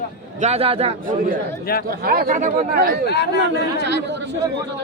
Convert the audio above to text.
যা যা যা।